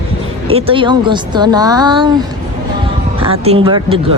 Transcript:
Ito yung gusto ng ating birthday girl.